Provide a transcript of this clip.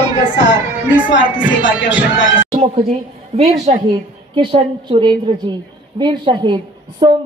के साथ निस्वार्थ सेवा की आवश्यकता। मुख जी, वीर शहीद किशन चुरेंद्र जी, वीर शहीद सोम।